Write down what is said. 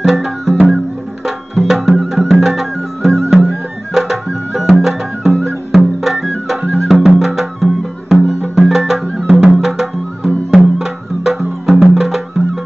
(no speech)